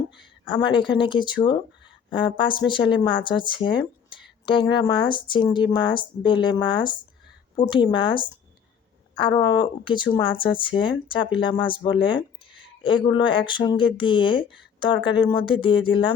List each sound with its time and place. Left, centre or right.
0.4 s speech: centre